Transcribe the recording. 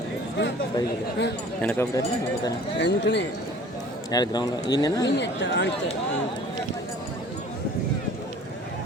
వెనకప్పుడేనా? వెంటనే. యాడ గ్రౌండ్లో ఈయనేనా? ఆడితే.